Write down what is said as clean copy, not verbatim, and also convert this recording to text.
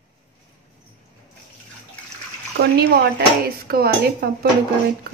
కొన్ని వాటర్ వేసుకోవాలి పప్పు ఉడకబెట్టుకో.